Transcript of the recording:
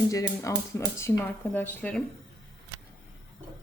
Tenceremin altını açayım arkadaşlarım.